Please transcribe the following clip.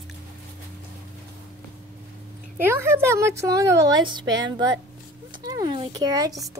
They don't have that much long of a lifespan, but I don't really care. I just